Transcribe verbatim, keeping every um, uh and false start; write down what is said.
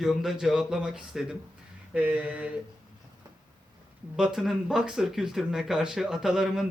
Videomda cevaplamak istedim. Ee, Batı'nın boxer kültürüne karşı atalarımın